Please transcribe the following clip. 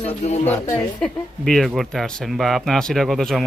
বিয়ে করতে আসছেন। বা আপনার হাসিটা কত চমৎকার।